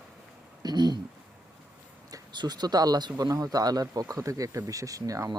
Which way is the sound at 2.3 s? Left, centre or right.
Right.